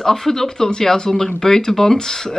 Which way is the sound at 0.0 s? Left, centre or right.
Centre.